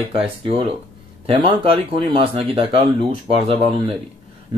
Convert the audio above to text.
Կայսրի օրոք։ Թեման կարիք ունի մասնագիտական լուրջ պարզաբանումների։